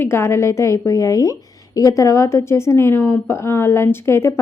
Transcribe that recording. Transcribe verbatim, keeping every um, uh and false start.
గారెలు అయితే అయిపోయాయి. ఇక తర్వాత వచ్చేసి నేను లంచ్కి అయితే.